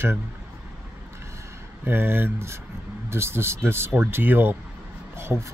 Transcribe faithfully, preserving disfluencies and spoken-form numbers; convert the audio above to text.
And this, this, this ordeal hopefully.